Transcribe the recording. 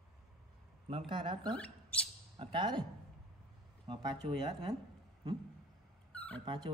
មកកើតអត់កូនអត់កើតទេមកប៉ាជួយអត់ណាឲ្យប៉ាជួយ។